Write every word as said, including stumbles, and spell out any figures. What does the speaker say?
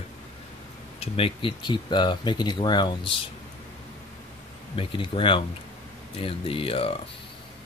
to make it keep uh, make any grounds, make any ground in the uh,